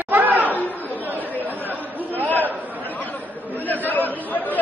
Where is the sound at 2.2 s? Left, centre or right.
Left.